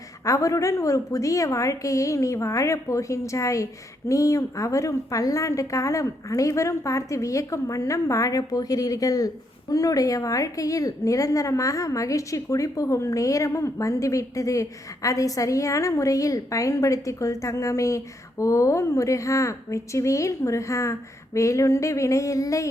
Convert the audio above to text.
அவருடன் ஒரு புதிய வாழ்க்கையை நீ வாழப் போகின்றாய். நீயும் அவரும் பல்லாண்டு காலம் அனைவரும் பார்த்து வியக்கும் வண்ணம் வாழப் போகிறீர்கள். உன்னுடைய வாழ்க்கையில் நிரந்தரமாக மகிழ்ச்சி குடிபுகும் நேரமும் வந்துவிட்டது. அதை சரியான முறையில் பயன்படுத்திக்கொள் தங்கமே. ஓம் முருகா, வெற்றிவேல் முருகா, வேலுண்டு வினையில்லை.